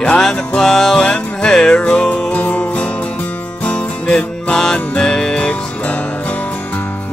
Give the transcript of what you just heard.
Behind the plow and harrow, knitting my next life.